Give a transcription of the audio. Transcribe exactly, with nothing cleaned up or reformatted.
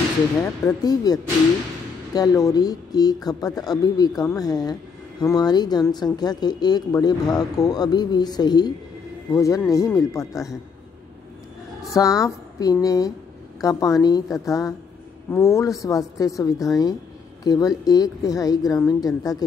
से है। प्रति व्यक्ति कैलोरी की खपत अभी भी कम है। हमारी जनसंख्या के एक बड़े भाग को अभी भी सही भोजन नहीं मिल पाता है। साफ पीने का पानी तथा मूल स्वास्थ्य सुविधाएं केवल एक तिहाई ग्रामीण जनता के।